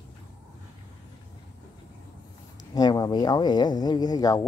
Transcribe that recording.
Heo mà bị ói ỉa thì thấy gầu.